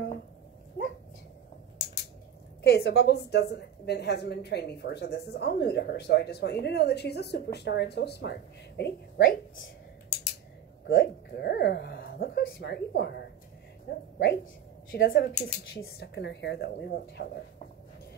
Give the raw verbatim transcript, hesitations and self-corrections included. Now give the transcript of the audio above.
Left. Okay, so Bubbles doesn't been, hasn't been trained before, so this is all new to her. So I just want you to know that she's a superstar and so smart. Ready? Right. Good girl. Look how smart you are. Right. She does have a piece of cheese stuck in her hair, though. We won't tell her.